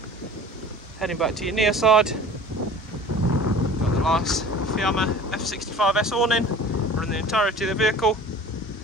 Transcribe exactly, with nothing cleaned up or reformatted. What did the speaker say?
Heading back to your near side, got the nice Fiamma F sixty-five S awning running the entirety of the vehicle.